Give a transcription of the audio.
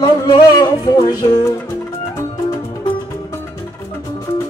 Ọlọ́run ló fún ẹ ṣe.